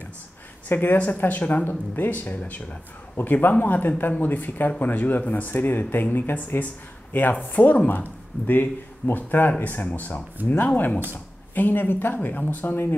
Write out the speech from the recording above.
Se a criança está chorando, deixa ela chorar. O que vamos a tentar modificar com a ajuda de uma série de técnicas é a forma de mostrar essa emoção, não a emoção. É inevitável, a emoção é inevitável.